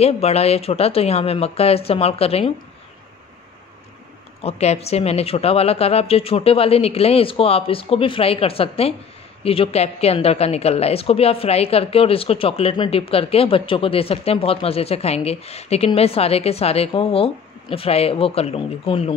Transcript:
बड़ा या छोटा। तो यहाँ मैं मक्का इस्तेमाल कर रही हूँ और कैप से मैंने छोटा वाला करा। आप जो छोटे वाले निकले हैं इसको आप इसको भी फ्राई कर सकते हैं। ये जो कैप के अंदर का निकल रहा है इसको भी आप फ्राई करके और इसको चॉकलेट में डिप करके बच्चों को दे सकते हैं, बहुत मज़े से खाएंगे। लेकिन मैं सारे के सारे को वो फ्राई वो कर लूँगी, गूंद लूँगी।